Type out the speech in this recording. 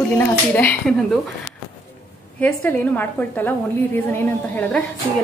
ಕೂದಲಿನ ಹಸಿದೆ ನಂದು. Hair style ಏನು ಮಾಡ್ಕೊಳ್ತಲ್ಲ, ಓನ್ಲಿ ರೀಸನ್ ಏನು ಅಂತ ಹೇಳಿದ್ರೆ.